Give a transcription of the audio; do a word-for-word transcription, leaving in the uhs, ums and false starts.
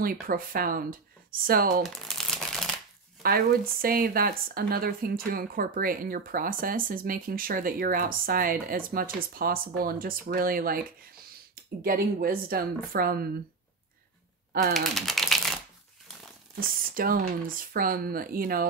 Profound. So I would say that's another thing to incorporate in your process, is making sure that you're outside as much as possible and just really like getting wisdom from um, the stones, from, you know,